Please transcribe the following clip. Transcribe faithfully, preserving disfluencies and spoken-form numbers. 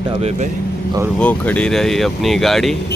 ढाबे पे, और वो खड़ी रही अपनी गाड़ी।